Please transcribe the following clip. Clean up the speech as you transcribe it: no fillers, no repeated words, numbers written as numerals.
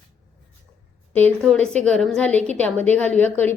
तेल थोडेसे गरम झाले की त्यामध्ये घालूया कढी.